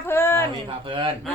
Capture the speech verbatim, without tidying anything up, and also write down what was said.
เพลิน มาวีพาเพลิน